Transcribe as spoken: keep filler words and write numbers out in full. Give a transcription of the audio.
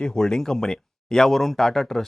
Holding company. यावरून Tata trust.